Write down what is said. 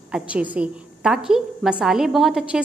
अच्छे से, ताकि मसाले बहुत अच्छे।